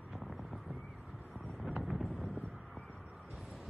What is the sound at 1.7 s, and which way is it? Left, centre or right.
Vehicle, centre.